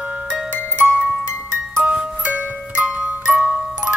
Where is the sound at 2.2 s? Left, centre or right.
Right.